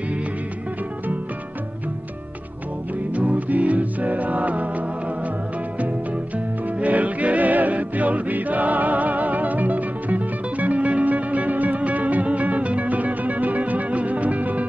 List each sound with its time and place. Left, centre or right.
3.1 s music: right